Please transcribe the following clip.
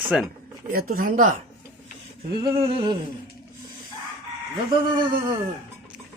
এত ঠান্ডা।